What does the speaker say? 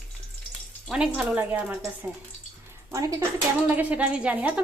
অনেক ভালো লাগে আমার কাছে। অনেকের কাছে কেমন লাগে সেটা আমি জানি না।